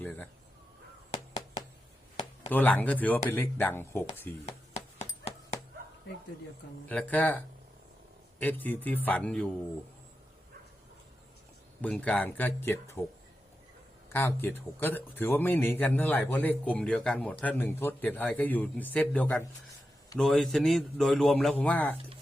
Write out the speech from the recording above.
เลยนะ ตัวหลังก็ถือว่าเป็นเลขดัง64 เลขตัวเดียวกัน แล้วก็ FC ที่ฝันอยู่ บึงกาฬก็76 976ก็ถือว่าไม่หนีกันเท่าไหร่เพราะเลขกลุ่มเดียวกันหมด ถ้า1ทด7อะไรก็อยู่เซตเดียวกัน โดยชนิดโดยรวมแล้วผมว่า